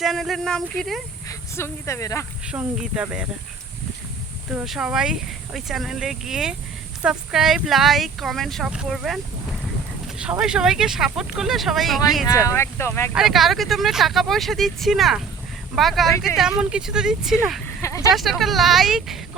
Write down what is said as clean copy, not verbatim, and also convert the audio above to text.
চ্যানেলের নাম কি রে? সঙ্গীতা বেরা। সঙ্গীতা বেরা। তো সবাই ওই চ্যানেলে গিয়ে subscribe, like, comment সব করবেন। সবাই সবাইকে সাপোর্ট করলে সবাই এগিয়ে যাবে। একদম। আরে কারোকে তোমরা টাকা পয়সা দিচ্ছি না বা কারোকে তেমন কিছু তো দিচ্ছি না, জাস্ট একটা লাইক।